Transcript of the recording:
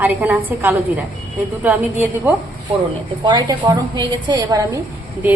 আর এখানে আছে কালো জিরা। এই দুটো আমি দিয়ে দিব ফোড়নে। তো কড়াইটা গরম হয়ে গেছে, এবার আমি দিয়ে